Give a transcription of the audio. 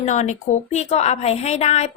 นอนในคุกพี่ก็อภัยให้ได้